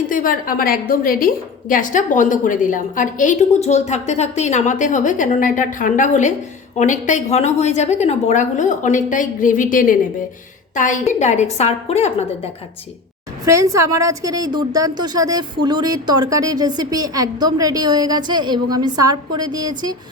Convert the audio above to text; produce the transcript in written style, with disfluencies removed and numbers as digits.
কিন্তু এবার আমার একদম রেডি, গ্যাসটা বন্ধ করে দিলাম। আর এইটুকু ঝোল থাকতে থাকতেই নামাতে হবে, কেননা এটা ঠান্ডা হলে অনেকটাই ঘন হয়ে যাবে, কেন বড়াগুলো অনেকটাই গ্রেভি টেনে নেবে। তাই ডাইরেক্ট সার্ভ করে আপনাদের দেখাচ্ছি। ফ্রেন্ডস, আমার আজকের এই দুর্দান্ত স্বাদে ফুলুরির তরকারির রেসিপি একদম রেডি হয়ে গেছে এবং আমি সার্ভ করে দিয়েছি।